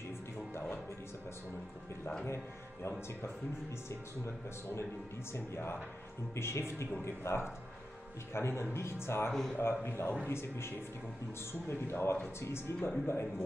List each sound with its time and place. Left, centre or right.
2.2 s speech: left
4.2 s a man's voice: left
6.3 s a man's voice: left
9.3 s speech: centre
9.8 s a man's voice: left
11.9 s a man's voice: left
13.0 s speech: left